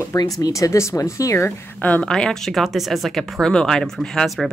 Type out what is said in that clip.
What brings me to this one here. I actually got this as like a promo item from Hasbro.